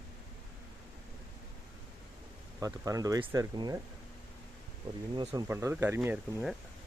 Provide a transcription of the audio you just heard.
10-12 வயசு தான் இருக்குங்க. ஒரு இன்வெஸ்ட்மெண்ட் பண்ணுறதுக்கு அருமையாக இருக்குங்க.